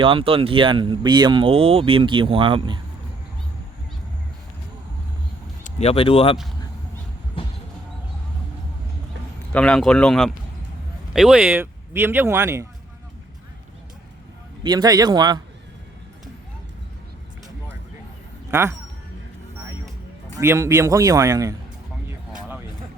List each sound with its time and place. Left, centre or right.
0.0 s speech: right
5.6 s speech: left
7.4 s basketball bounce: left
9.5 s speech: centre
14.6 s speech: centre
20.4 s speech: centre
22.3 s music: centre